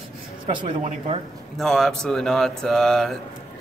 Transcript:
Especially the winning part? No, absolutely not.